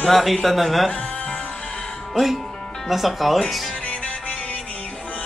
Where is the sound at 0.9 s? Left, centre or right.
Left.